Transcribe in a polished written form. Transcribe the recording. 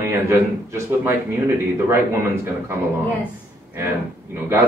And just with my community, the right woman's going to come along. Yes. And, you know, God.